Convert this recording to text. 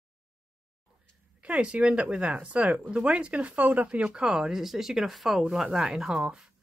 Okay, so you end up with that. So the way it's going to fold up in your card is it's literally going to fold like that in half.